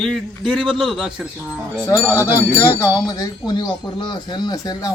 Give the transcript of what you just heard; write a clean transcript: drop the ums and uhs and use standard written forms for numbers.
मी dairy बदलत होतो अक्षरशः. सर, आता आमच्या गावामध्ये कोणी वापरलं असेल नसेल.